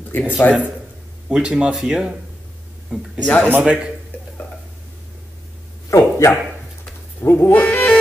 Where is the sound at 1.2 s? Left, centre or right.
Centre.